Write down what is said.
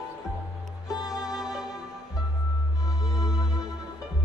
(no speech)